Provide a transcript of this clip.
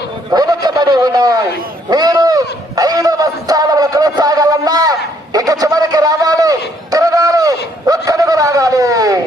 వెనుకబడి ఉన్నాయి. మీరు 5వ స్థానంలో కొనసాగాలన్నా ఇక చివరికి రావాలి, తిరగాలి, ఒక్కడుగు రాగాలి.